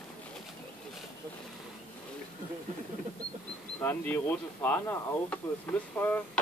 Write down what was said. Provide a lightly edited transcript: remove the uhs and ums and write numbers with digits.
Dann die rote Fahne auf Smith Feuer.